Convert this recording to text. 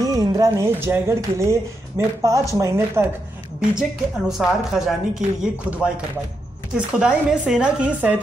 इंदिरा ने जयगढ़ किले में 5 महीने तक बीजक के अनुसार खजाने के लिए खुदवाई करवाई। इस खुदाई में सेना की